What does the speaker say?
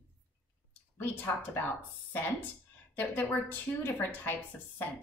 We talked about scent. There were two different types of scent.